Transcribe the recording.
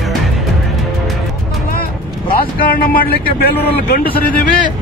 ರಾಜಕಾರಣ ಮಾಡ್ಲಿಕ್ಕೆ ಬೇಲೂರಲ್ಲಿ ಗಂಡಸರಿದ್ದೀವಿ.